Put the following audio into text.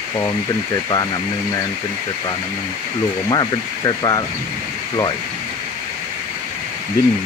พ่อมันเป็นไก่ป่าน้ำหนึ่ง แม่มันเป็นไก่ป่าน้ำหนึ่ง ลูกออกมาเป็นไก่ป่าร้อย บิน